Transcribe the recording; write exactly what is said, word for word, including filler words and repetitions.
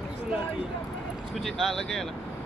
Escuche, ah, lagay na.